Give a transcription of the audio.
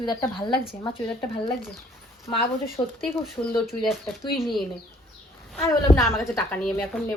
চুড়িদারটা ভাল লাগছে মা, চুড়িদারটা ভাল লাগছে। মা বলছে সত্যিই খুব সুন্দর চুড়িদারটা, তুই নিয়ে নে। আমি বললাম না, আমার কাছে টাকা নিয়ে আমি এখন নেবো।